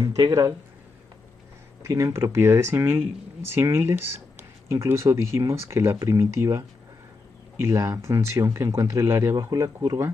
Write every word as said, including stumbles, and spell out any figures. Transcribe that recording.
Integral tienen propiedades similares. Incluso dijimos que la primitiva y la función que encuentra el área bajo la curva.